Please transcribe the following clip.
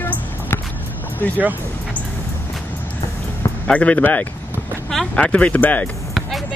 3-0. Activate the bag. Huh? Activate the bag.